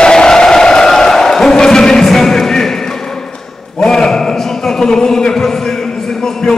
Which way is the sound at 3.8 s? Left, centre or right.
Centre.